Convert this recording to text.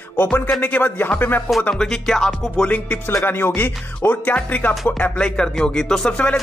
Open करने के बाद यहाँ पे मैं आपको बताऊंगा कि क्या आपको बॉलिंग टिप्स लगानी होगी और क्या ट्रिक आपको अप्लाई करनी होगी। तो सबसे पहले।